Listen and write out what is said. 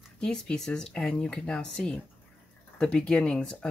These pieces, and you can now see the beginnings